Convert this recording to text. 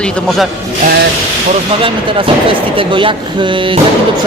To może porozmawiajmy teraz o kwestii tego, z jakim.